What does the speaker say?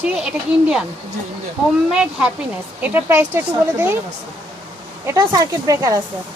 এটা কি ইন্ডিয়ান? জি, Indian. Homemade happiness. এটার প্রাইসটা একটু বলে দেই। এটাও সার্কিট ব্রেকার আছে।